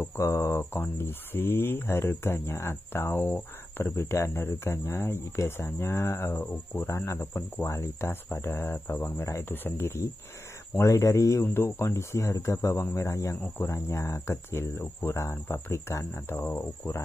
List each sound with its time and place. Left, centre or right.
0.0 s speech: left
3.9 s speech: left
10.8 s speech: left
11.4 s speech: left